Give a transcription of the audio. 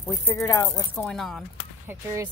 We figured out what's going on. Hector is